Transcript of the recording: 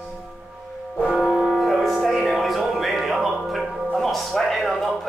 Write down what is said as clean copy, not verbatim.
You know, it's staying there on his own really. I'm not sweating, I'm not.